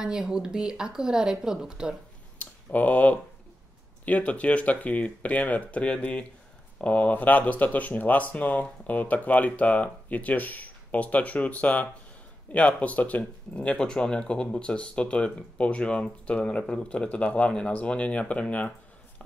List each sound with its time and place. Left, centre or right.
0.0 s a woman's voice: centre
2.3 s a sound: left
4.0 s speech: left
13.7 s speech: centre